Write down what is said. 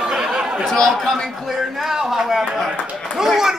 It's all coming clear now, however. Who would